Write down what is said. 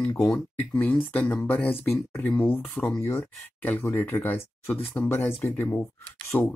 Gone, it means the number has been removed from your calculator, guys. So this number has been removed. So